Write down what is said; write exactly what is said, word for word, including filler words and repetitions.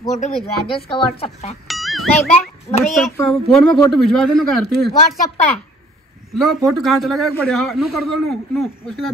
Photo भिजवा दो उसका व्हाट्सएप पे। कहीं पे बताइए। व्हाट्सएप पे फोन में फोटो भिजवा देना करते। व्हाट्सएप पे। लो फोटो कहाँ चला गया? बढ़िया नु कर दो, नु नु उसके।